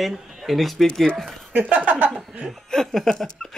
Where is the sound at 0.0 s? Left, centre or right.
Centre.